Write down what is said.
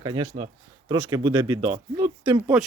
Звісно, трошки буде біда. Ну, тим паче.